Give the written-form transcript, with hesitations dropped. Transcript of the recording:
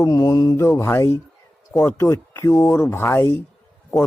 মন্দ ভাই, কত চোর ভাই।